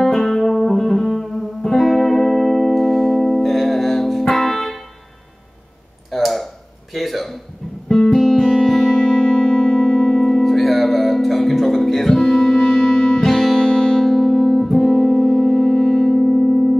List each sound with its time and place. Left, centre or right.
0.0 s music: centre
6.0 s a sound: centre
7.9 s music: centre
8.2 s music: centre
14.0 s music: centre